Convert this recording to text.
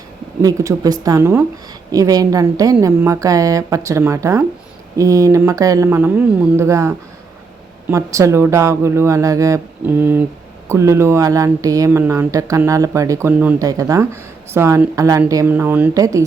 మీకు చూపిస్తాను. ఇవేంటంటే నిమ్మకాయ పచ్చడి మాట. ఈ నిమ్మకాయలు మనం ముందుగా మచ్చలు, డాగులు, అలాగే కుళ్ళులు అలాంటివి ఏమన్నా అంటే కన్నాలు పడి కొన్ని ఉంటాయి కదా, సో అలాంటివి ఏమన్నా ఉంటే.